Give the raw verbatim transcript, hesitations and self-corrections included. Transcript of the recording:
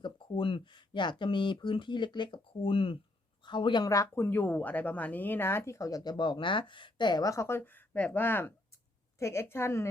กับคุณ อยากจะมีพื้นที่เล็ก ๆ กับคุณ เขายังรักคุณอยู่อะไรประมาณนี้นะ ที่เขาอยากจะบอกนะ แต่ว่าเขาก็แบบว่า take action.